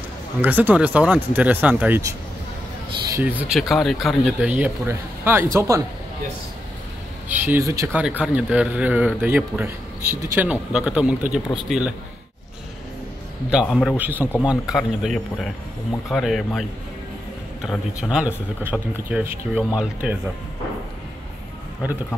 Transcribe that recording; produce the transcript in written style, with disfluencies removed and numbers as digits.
Am găsit un restaurant interesant aici. Și zice că are carne de iepure. Ah, it's open? Yes. Și zice că are carne de iepure. Și de ce nu? Dacă tot mânc toate prostiile. Da, am reușit să-mi comand carne de iepure. O mâncare mai tradițională, să zic așa, din câte știu eu, malteză. Arată cam.